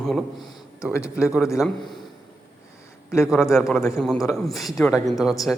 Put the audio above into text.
হলো। তো এটা প্লে করে দিলাম। প্লে করে দেওয়ার পরে দেখেন বন্ধুরা, ভিডিওটা কিন্তু হচ্ছে।